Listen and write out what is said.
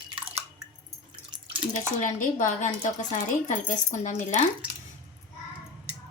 ఇంకా చూడండి, బాగా అంతా ఒకసారి కలిపేసుకుందాం ఇలా.